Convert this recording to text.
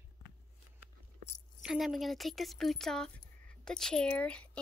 And then we're going to take this boots off the chair.